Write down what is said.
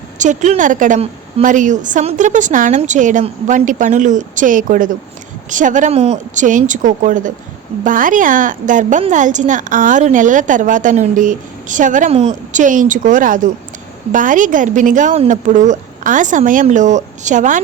చెట్లు నరకడం మరియు సముద్రపు స్నానం చేయడం వంటి పనులు చేయకూడదు. క్షవరము చేయించుకోకూడదు. భార్య గర్భం దాల్చిన 6 నెలల తర్వాత నుండి క్షవరము చేయించుకోరాదు. భార్య గర్భిణిగా ఉన్నప్పుడు ఆ సమయంలో శవాన్ని.